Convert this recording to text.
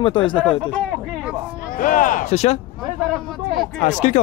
Метою знаходитесь? Що? А скільки?